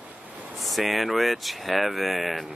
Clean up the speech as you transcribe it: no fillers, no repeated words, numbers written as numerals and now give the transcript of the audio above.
Sandwich heaven.